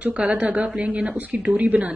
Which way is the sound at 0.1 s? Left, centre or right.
Right.